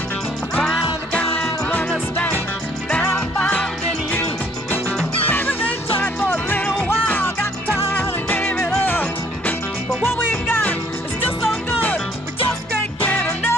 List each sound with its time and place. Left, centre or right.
1.1 s music: left
5.3 s music: left
13.0 s music: left